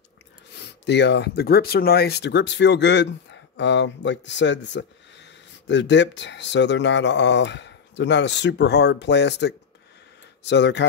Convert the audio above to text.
The grips are nice. The grips feel good. Like I said, they're dipped, so they're not a super hard plastic. So they're kind